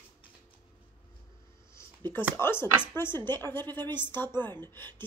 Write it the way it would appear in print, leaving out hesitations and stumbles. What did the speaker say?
Because also this person, they are very, very stubborn.